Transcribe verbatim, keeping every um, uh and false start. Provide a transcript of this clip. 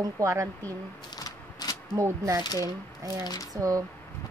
Quarantine mode natin. Ayan. So,